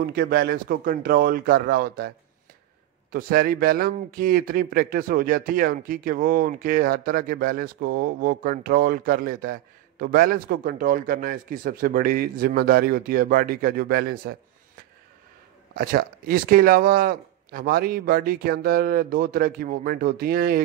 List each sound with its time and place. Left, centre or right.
0.0 s a man's voice: right
15.7 s a man's voice: right